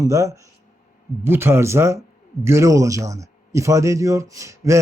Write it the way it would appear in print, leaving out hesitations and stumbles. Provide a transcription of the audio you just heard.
Da bu tarza göre olacağını ifade ediyor ve